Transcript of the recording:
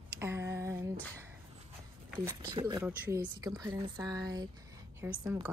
And these cute little trees you can put inside. Here's some